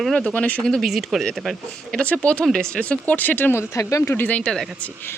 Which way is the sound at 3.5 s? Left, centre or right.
Left.